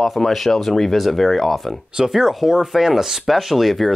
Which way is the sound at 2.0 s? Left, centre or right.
Centre.